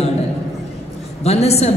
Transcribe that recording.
వలస.